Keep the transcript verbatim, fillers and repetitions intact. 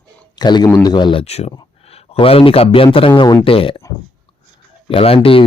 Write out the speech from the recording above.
కలిగి ముందుకు వెళ్ళొచ్చు. ఒకవేళ నీకు అభ్యంతరంగా ఉంటే ఎలాంటి.